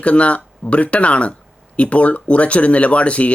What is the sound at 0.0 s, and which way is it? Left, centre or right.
Speech, left.